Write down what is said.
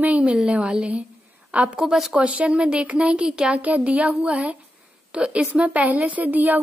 में ही मिलने वाले हैं। आपको बस क्वेश्चन में देखना है कि क्या क्या दिया हुआ है। तो इसमें पहले से दिया।